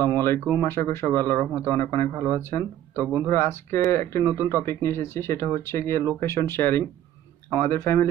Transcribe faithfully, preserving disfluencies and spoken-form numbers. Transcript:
আসসালামু আলাইকুম। আশা করি সবাই আল্লাহর রহমতে অনেক অনেক ভালো আছেন। তো বন্ধুরা, আজকে একটি নতুন টপিক নিয়ে এসেছি, সেটা হচ্ছে গিয়ে লোকেশন শেয়ারিং। আমাদের ফ্যামিলি।